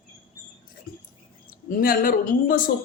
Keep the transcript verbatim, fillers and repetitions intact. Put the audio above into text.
உண்மையாலுமே ரொம்ப சூப்பர்.